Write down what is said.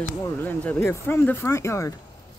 There's more limbs over here from the front yard.